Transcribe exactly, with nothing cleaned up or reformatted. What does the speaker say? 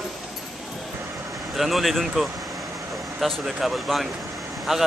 درنو لیدونکو، تاسو د کابل بانک هغه.